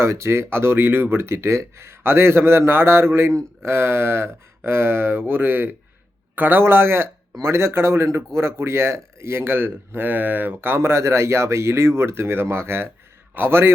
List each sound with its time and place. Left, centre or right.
0.0 s speech: right